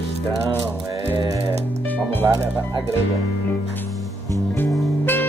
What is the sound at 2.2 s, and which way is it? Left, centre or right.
Speech, right.